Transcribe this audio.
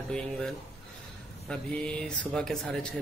Doing well. अभी सुबह के 6:30।